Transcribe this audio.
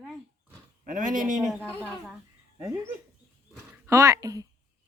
มานี่ นี่ นี่ ห้อย